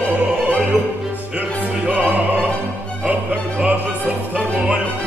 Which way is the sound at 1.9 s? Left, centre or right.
Right.